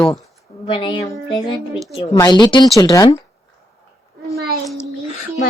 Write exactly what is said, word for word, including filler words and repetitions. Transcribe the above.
When I am present with you. My little children. My little.